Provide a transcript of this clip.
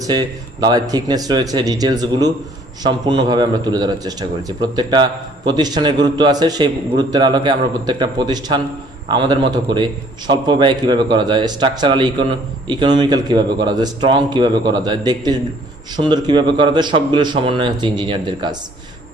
ঢালাই থিকনেস রয়েছে, ডিটেলসগুলো সম্পূর্ণভাবে আমরা তুলে ধরার চেষ্টা করেছি। প্রত্যেকটা প্রতিষ্ঠানের গুরুত্ব আছে, সেই গুরুত্বের আলোকে আমরা প্রত্যেকটা প্রতিষ্ঠান আমাদের মতো করে স্বল্প ব্যয়ে কীভাবে করা যায়, স্ট্রাকচারাল ইকোনমিক্যাল কীভাবে করা যায়, স্ট্রং কীভাবে করা যায়, দেখতে সুন্দর কীভাবে করা যায়, সবগুলোর সমন্বয় হচ্ছে ইঞ্জিনিয়ারদের কাজ।